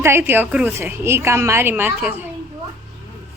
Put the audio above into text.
થાય અઘરું છે એ કામ મારી માથે છે.